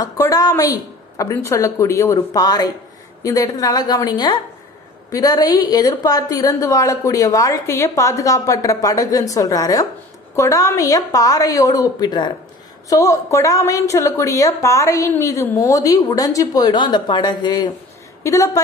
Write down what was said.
கொடாமை அப்படின்னு சொல்லக்கூடிய ஒரு பாறை. இந்த இடத்துல நல்லா கவனிங்க. பிறரை எதிர்பார்த்து இறந்து வாழக்கூடிய வாழ்க்கையை பாதுகாப்பற்ற படகுன்னு சொல்றாரு. கொடாமைய பாறையோடு ஒப்பிடுறாரு. சோ கொடாமைன்னு சொல்லக்கூடிய பாறையின் மீது மோதி உடைஞ்சு போயிடும் அந்த படகு. இதுல.